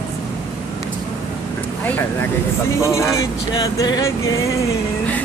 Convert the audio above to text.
Ay, See each other again.